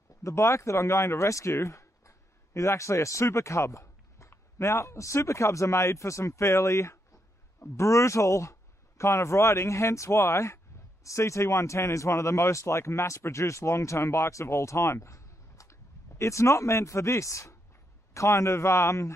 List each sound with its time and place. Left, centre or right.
0.2 s speech: left
11.1 s speech: left